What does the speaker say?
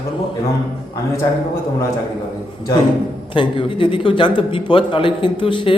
করবো এবং আমিও চাকরি পাবো, তোমরাও চাকরি পাবে। জয় হিন্দ। Thank you. যদি কেউ জানতো বিপদ, তাহলে কিন্তু সে।